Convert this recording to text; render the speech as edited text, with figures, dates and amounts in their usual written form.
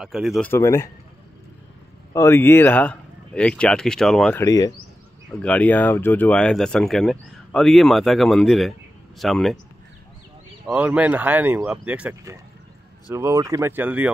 कर दी दोस्तों मैंने। और ये रहा एक चाट की स्टॉल वहाँ खड़ी है, गाड़ियाँ जो जो आए हैं दर्शन करने। और ये माता का मंदिर है सामने। और मैं नहाया नहीं हूँ, आप देख सकते हैं। सुबह उठ के मैं चल दिया।